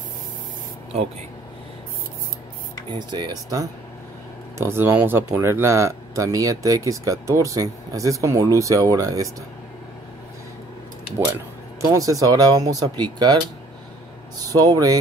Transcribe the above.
Ok, este ya está. Entonces vamos a poner la Tamiya TX14. Así es como luce ahora esta. Bueno, entonces ahora vamos a aplicar sobre.